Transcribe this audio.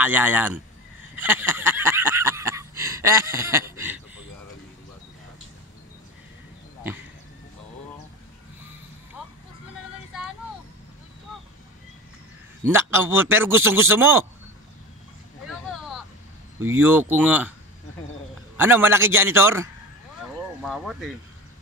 Yan. Sa pag-aaral ng bata. Oo. Oh, post mo na naman sa ano, YouTube. Naka, pero gustong gusto mo. Ayoko. Ayoko nga. Ano, malaki janitor? Oo, umawat eh.